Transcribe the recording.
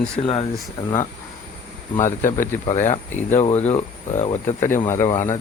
ഇൻസുലാരിസ് എന്ന മരത്തെപ്പറ്റി പറയാം. ഇത് ഒരു ഒറ്റത്തടി മരമാണ്.